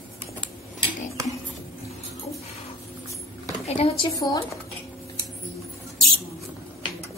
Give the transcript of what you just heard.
এটা হচ্ছে ফোন।